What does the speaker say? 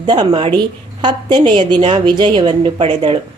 ಮಾಡಿ 10ನೆಯ ದಿನ ವಿಜಯವನ್ನು ಪಡೆದಳು.